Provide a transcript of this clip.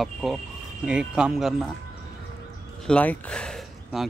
आपको एक काम करना, लाइक।